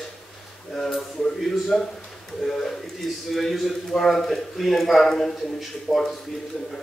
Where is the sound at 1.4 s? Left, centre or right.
Centre.